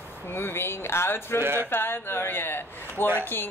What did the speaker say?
moving out from Japan or working.